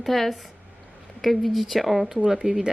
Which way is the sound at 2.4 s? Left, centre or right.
Right.